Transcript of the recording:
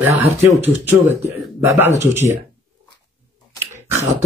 Hartiyow jooga, bacbacda joojiya.